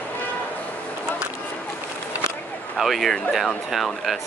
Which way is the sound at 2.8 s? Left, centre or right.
Centre.